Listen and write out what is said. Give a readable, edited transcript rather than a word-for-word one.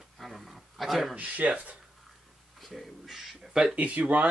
I don't know. I can't remember. Shift. Okay, shift. But if you run.